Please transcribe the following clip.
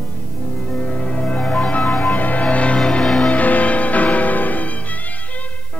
(no speech)